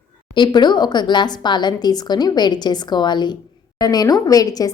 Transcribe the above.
ఇప్పుడు ఒక గ్లాస్ పాలను తీసుకొని వేడి చేసుకోవాలి. నేను వేడి చేసి.